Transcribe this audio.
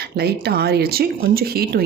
லைட்டாக ஆறிடுச்சு, கொஞ்சம் ஹீட்டும்.